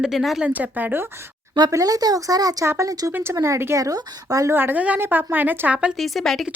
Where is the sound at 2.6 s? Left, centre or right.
Right.